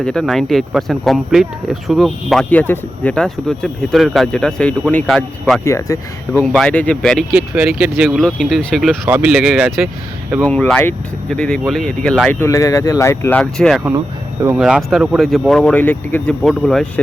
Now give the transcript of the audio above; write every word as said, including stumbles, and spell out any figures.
যেটা ninety eight percent complete, শুধু বাকি আছে যেটা শুধু হচ্ছে ভেতরের কাজ, যেটা সেইটুকুনি কাজ বাকি আছে। এবং বাইরে যে ব্যারিকেড ফ্যারিকেড যেগুলো কিন্তু সেগুলো সবই লেগে গেছে। এবং লাইট যদি বলি, এদিকে লাইটও লেগে গেছে, লাইট লাগছে এখনও। এবং রাস্তার উপরে যে বড় বড় ইলেকট্রিকের যে বোর্ডগুলো হয়।